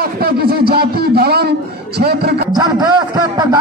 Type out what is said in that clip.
किसी जाति धर्म क्षेत्र, जब देश के।